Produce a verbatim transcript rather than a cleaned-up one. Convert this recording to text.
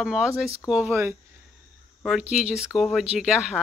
Famosa escova, orquídea escova de garrafa.